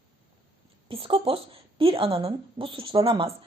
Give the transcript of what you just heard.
Piskopos bir ananın bu suçlanamaz.